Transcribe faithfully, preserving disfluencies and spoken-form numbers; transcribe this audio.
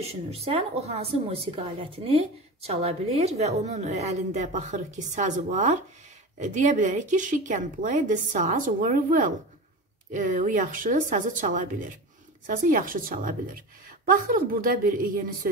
Düşünürsən, o hansı musiqi alətini çala bilir və onun əlində baxırıq ki, saz var. Deyə bilərik ki, she can play the saz very well. O yaxşı sazı çala bilir. Sazı yaxşı çala bilir. Baxırıq burada bir yeni söz.